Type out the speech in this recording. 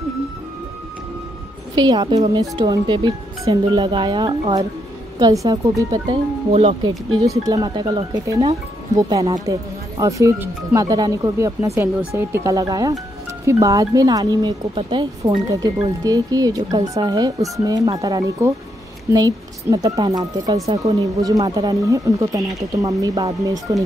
फिर यहाँ पे मम्मी स्टोन पे भी सिंदूर लगाया और कलसा को भी पता है वो लॉकेट, ये जो शीतला माता का लॉकेट है ना, वो पहनाते। और फिर माता रानी को भी अपना सिंदूर से टीका लगाया। फिर बाद में नानी मेरे को पता है फ़ोन करके बोलती है कि ये जो कलसा है उसमें माता रानी को नहीं मतलब पहनाते, कलसा को नहीं, वो जो माता रानी है उनको पहनाते। तो मम्मी बाद में इसको।